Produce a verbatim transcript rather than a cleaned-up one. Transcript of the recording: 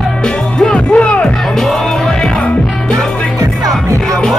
What, what? I'm all the way up. Nothing can stop me. I'm